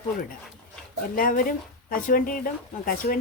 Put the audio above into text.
ഇടാം. എല്ലാവരും കശുവണ്ടി ഇടും. കശുവണ്ടി.